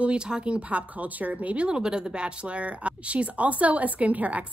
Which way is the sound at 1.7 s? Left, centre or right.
Centre.